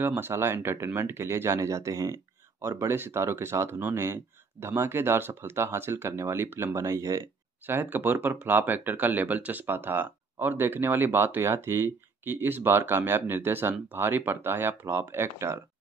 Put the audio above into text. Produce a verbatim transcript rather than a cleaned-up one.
वह मसाला एंटरटेनमेंट के लिए जाने जाते हैं और बड़े सितारों के साथ उन्होंने धमाकेदार सफलता हासिल करने वाली फिल्म बनाई है। शाहिद कपूर पर फ्लॉप एक्टर का लेबल चस्पा था और देखने वाली बात तो यह थी कि इस बार कामयाब निर्देशन भारी पड़ता है या फ्लॉप एक्टर।